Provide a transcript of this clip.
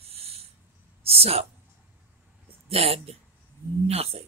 So, then nothing.